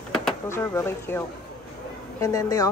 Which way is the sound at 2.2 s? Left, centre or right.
Centre.